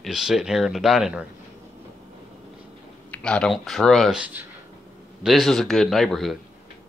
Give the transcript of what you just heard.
Is sitting here in the dining room. I don't trust. This is a good neighborhood.